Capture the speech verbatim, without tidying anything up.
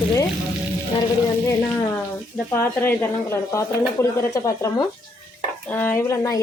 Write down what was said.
இது மறுபடியும் வந்து என்ன, இந்த பாத்திரம் இதெல்லாம் கழுவணும். பாத்திரம்னா புளி கரைச்ச பாத்திரமும் இவ்வளோ தான்.